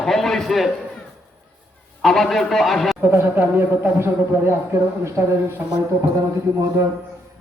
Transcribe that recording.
কম হয়েছে। আমাদের তো আশা। কথার সাথে আমি একতা পোষণ করতে পারি। আজকের অনুষ্ঠানের সম্মানিত প্রধান অতিথি মহোদয়।